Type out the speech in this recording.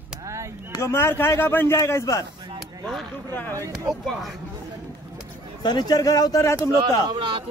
जो मार खाएगा बन जाएगा इस बार। बहुत दुख रहा है। शनिचर घर उतर रहा है तुम लोग का।